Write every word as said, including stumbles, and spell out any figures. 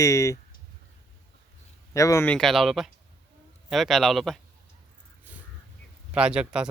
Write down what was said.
या बघ, मी काय लावलं पाय, या बघ काय लावलं पाय. प्राजक्ताचं.